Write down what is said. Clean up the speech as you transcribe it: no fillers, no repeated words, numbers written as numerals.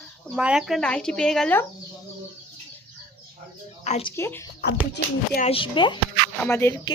মার একটা নাইটি পেয়ে গেলাম। আজকে আব্বুজি নিতে আসবে আমাদেরকে।